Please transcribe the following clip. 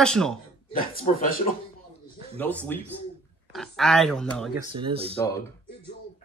Professional. That's professional? No sleeves? I don't know. I guess it is. Like, dog.